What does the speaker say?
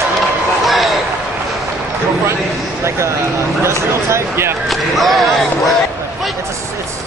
Like a industrial type? Yeah. It's.